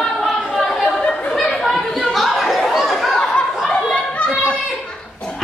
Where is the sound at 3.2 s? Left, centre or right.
Centre.